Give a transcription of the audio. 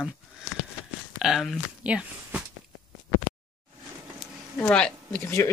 Yeah. Right, the computer.